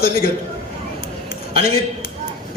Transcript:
मी घेतो आणि मी.